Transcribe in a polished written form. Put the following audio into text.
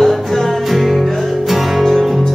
ใจเดินทางชุม